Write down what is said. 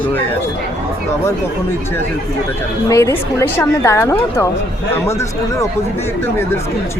হয়ে গেছে। তো আবার কখনো ইচ্ছে আছে ওই পুজোটা চালু। মেয়েদের স্কুলের সামনে দাঁড়ানো হতো? আমাদের স্কুলের অপোজিটেই একটা মেয়েদের স্কুল ছিল।